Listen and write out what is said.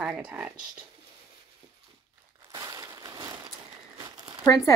Tag attached. Princess.